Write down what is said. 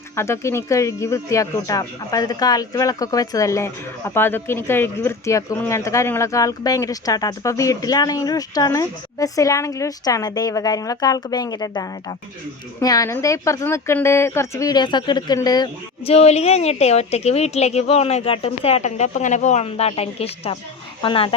അതൊക്കെ ഇനി കഴുകി വൃത്തിയാക്കും കേട്ടോ. അപ്പോൾ അത് കാലത്ത് വിളക്കൊക്കെ വെച്ചതല്ലേ, അപ്പോൾ അതൊക്കെ ഇനി കഴുകി വൃത്തിയാക്കും. ഇങ്ങനത്തെ കാര്യങ്ങളൊക്കെ ആൾക്ക് ഭയങ്കര ഇഷ്ടമാണ്. അതിപ്പോൾ വീട്ടിലാണെങ്കിലും ഇഷ്ടമാണ്, ബസ്സിലാണെങ്കിലും ഇഷ്ടമാണ്. ദൈവകാര്യങ്ങളൊക്കെ ആൾക്ക് ഭയങ്കര ഇതാണ് കേട്ടോ. ഞാനും ദേ ഇപ്പുറത്ത് നിൽക്കുന്നുണ്ട്, കുറച്ച് വീഡിയോസൊക്കെ എടുക്കുന്നുണ്ട്. ജോലി കഴിഞ്ഞിട്ടേ ഒറ്റയ്ക്ക് വീട്ടിലേക്ക് പോകണേക്കാട്ടും ചേട്ടന്റെ ഒപ്പം ഇങ്ങനെ പോകണതാട്ടോ എനിക്കിഷ്ടം. ഒന്നാമത്തെ.